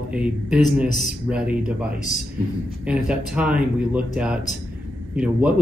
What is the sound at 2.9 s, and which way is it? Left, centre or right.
Speech, centre.